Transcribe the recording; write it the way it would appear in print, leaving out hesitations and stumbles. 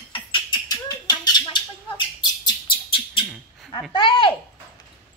បាញ់បាញ់ពេញមកអត់ទេ។